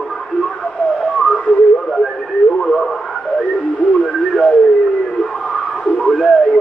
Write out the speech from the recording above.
Tu verras dans la vidéo, là, il y a des bouts, là, lui, là, il voulait.